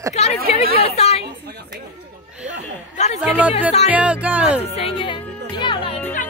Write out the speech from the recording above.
God is giving you a sign. God is giving you a sign. To sing it.